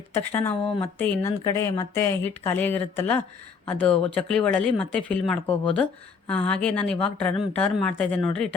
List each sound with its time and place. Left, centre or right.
0.1 s speech: centre